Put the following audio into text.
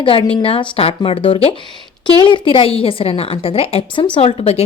ಗಾರ್ಡನಿಂಗ್ನ start ಮಾಡಿದವ್ರಿಗೆ ಕೇಳಿರ್ತೀರಾ ಈ ಹೆಸರನ್ನ ಅಂತಂದರೆ ಎಪ್ಸಮ್ ಸಾಲ್ಟ್ ಬಗ್ಗೆ.